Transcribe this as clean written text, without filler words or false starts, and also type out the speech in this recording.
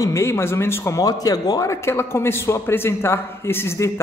E meio mais ou menos com a moto, e agora que ela começou a apresentar esses detalhes.